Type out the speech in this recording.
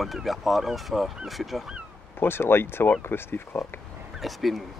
Want to be a part of for the future. What's it like to work with Steve Clarke? It's been